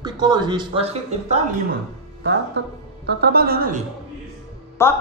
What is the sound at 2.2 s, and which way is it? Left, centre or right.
A man's voice, right.